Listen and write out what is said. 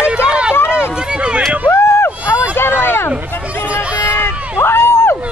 Get it, get it! Woo! Oh, get Liam! Woo!